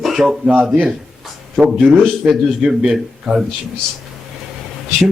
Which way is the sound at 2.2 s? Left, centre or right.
Right.